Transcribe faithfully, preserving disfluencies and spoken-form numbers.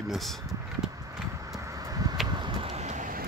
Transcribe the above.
Goodness.